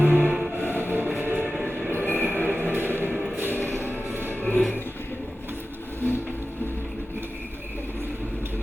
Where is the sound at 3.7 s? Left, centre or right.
Right.